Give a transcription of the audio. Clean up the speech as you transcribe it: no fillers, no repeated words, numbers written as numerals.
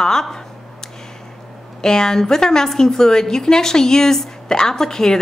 And with our masking fluid, you can actually use the applicator.